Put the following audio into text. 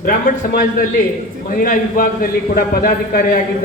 ಬ್ರಾಹ್ಮಣ ಸಮಾಜದಲ್ಲಿ ಮಹಿಳಾ ವಿಭಾಗದಲ್ಲಿ ಕೂಡ ಪದಾಧಿಕಾರಿಯಾಗಿದ್ದ.